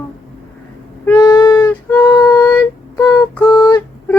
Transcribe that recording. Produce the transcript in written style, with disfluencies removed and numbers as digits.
Pokok.